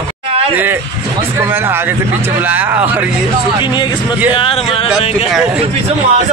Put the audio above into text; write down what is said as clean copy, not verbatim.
ये इसको मैंने आगे से पीछे बुलाया और ये सुखी नहीं है किस्मत यार हमारा। दब चुका है। पीछे।